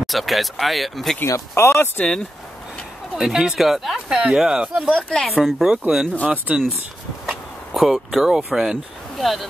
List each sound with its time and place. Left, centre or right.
0.0 s speech: centre
1.2 s speech: left
3.2 s speech: centre
4.9 s speech: centre
5.4 s speech: centre
6.2 s speech: right
7.2 s a sound: centre
8.5 s speech: centre